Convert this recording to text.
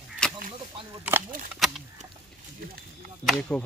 देखो।